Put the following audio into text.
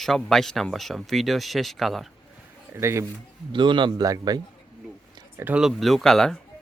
সব 22 নাম্বার সব। ভিডিওর শেষ কালার, এটা কি ব্লু না ব্ল্যাক ভাই? এটা হলো ব্লু কালার।